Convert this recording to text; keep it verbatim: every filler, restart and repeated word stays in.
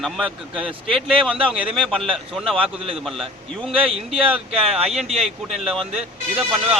நம்ம ஸ்டேட்லேயே வந்து அவங்க எதுவுமே பண்ணல, சொன்ன வாக்குறுதியில் இது பண்ணல. இவங்க இந்தியா ஐஎன்டிஐ கூட்டணியில் வந்து இதை பண்ணுவேன்.